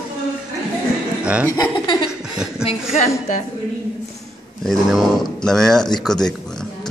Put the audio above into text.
¿Ah? Me encanta. Ahí tenemos la media discoteca, weón.